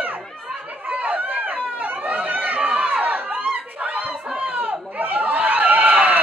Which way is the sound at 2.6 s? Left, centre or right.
Right.